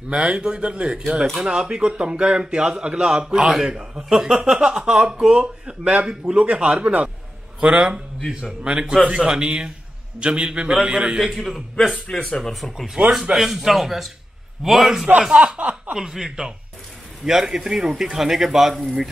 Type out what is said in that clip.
मैं ही तो इधर लेके आया। भाईजान, आप ही को तमगा इम्तियाज अगला आपको ही मिलेगा। आपको मैं अभी फूलों के हार बना। खुर्रम। जी सर। मैंने कुल्फी खानी है, जमील पे मिल नहीं रही है। Take you to the best place ever for kulfi. World's best. In town. World's best kulfi in town. यार, इतनी रोटी खाने के बाद मीठा।